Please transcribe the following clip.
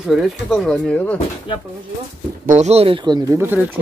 Редьки тоже, они это. Я положила. Положила редьку, они любят редьку.